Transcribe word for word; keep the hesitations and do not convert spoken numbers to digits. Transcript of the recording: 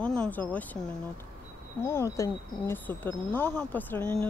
За восемь минут. Ну, это не супер много по сравнению.